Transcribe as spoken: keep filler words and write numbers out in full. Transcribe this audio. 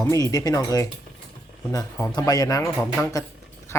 อมอีหลีเด้อพี่น้องเอ้ย พุ่นน่ะหอมทั้งใบยะนางหอมทั้งกระ